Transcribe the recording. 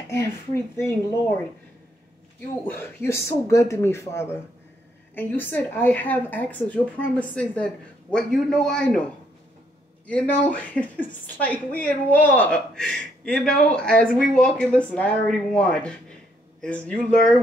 Everything, Lord. You're so good to me, Father. And you said I have access. Your promise says that what you know, I know. You know, it's like we in war. You know, as we walk in, listen, I already won. As you learn.